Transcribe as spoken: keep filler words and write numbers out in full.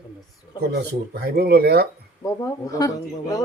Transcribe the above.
คนละสูตรให้เบิ่งเลยแล้ว บ่บ่ บ่เบิ่งบ่เบิ่ง